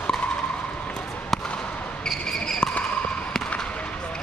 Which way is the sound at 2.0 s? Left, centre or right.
Centre.